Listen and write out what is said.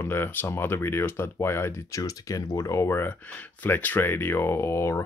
On some other videos that why I did choose the Kenwood over a FlexRadio or